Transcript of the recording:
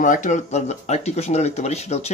আমরা আরেকটি ইকুয়েশন দ্বারা লিখতে পারি, সেটা হচ্ছে।